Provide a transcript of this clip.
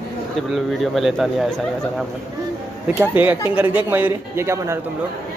Video में लेता नहीं, ऐसा नहीं ऐसा नहीं। तो क्या फेक एक्टिंग कर दी देख मयूरी, ये क्या बना रहे हो तुम लोग?